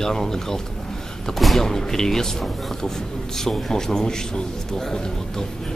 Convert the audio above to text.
Он играл там такой явный перевес, там ходов 40 можно мучить, он в два хода его отдал.